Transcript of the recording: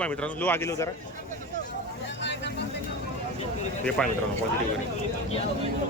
पहा मित्रांनो, लो आगे लो जरा. हे पहा मित्रांनो, क्वालिटी वगैरे.